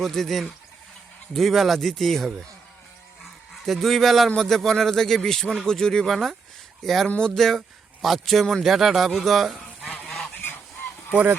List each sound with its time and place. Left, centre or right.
0.0 s speech: centre
3.5 s a man's voice: centre
10.3 s goose: left